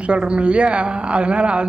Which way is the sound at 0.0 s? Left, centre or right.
Right.